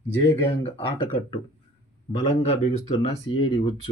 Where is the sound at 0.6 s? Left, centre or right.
Centre.